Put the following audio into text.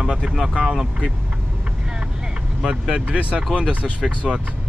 Va taip nuo kalno, kaip... Bet 2 sekundės užfiksuot.